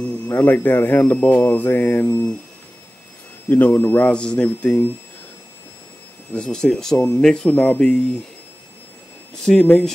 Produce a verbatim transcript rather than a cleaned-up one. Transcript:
I like to have the handlebars and, you know, and the risers and everything. That's what's it. So on the next one, I'll be see making sure.